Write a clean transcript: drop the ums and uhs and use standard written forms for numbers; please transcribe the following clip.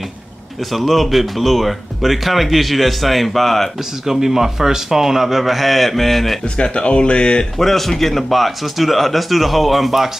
It's a little bit bluer, but it kind of gives you that same vibe. This is going to be my first phone I've ever had, man. It's got the OLED. What else we get in the box? Let's do the whole unboxing.